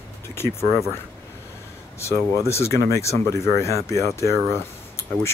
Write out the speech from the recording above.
to keep forever. So this is going to make somebody very happy out there. I wish